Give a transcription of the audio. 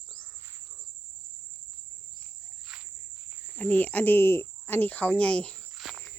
อันนี้เขาใหญ่